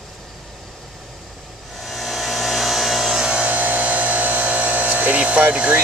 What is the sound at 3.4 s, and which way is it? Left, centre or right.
Electric toothbrush, right.